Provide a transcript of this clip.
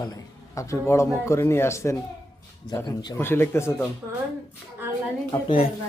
আপনি বড় মুখ করে নিয়ে আসছেন, খুশি লাগতেছে তো? আপনি।